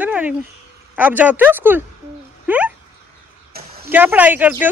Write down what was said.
आंगनबाड़ी में। आप जाते हो स्कूल? क्या पढ़ाई करते हो?